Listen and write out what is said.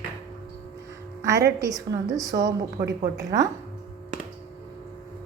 அரை டீஸ்பூன் வந்து சோம்பு பொடி போட்டுடலாம்.